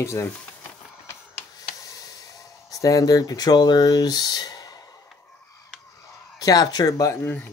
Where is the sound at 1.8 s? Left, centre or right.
Left.